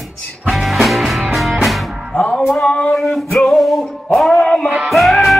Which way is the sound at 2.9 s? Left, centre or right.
Centre.